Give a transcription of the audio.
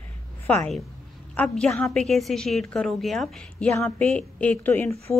5। अब यहाँ पे कैसे शेड करोगे आप, यहाँ पे एक तो इन 4।